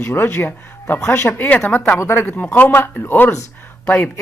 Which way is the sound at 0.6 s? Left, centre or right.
Left.